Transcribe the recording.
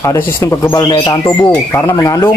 Ada sistem kekebalan daya tahan tubuh karena mengandung